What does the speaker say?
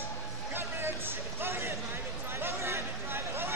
Gut wrench. Load it. Load it. Load.